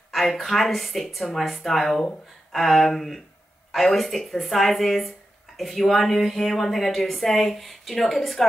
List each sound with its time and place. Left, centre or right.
0.1 s a woman's voice: centre